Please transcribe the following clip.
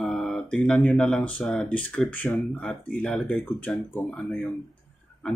Tingnan nyo na lang sa description at ilalagay ko dyan kung ano yung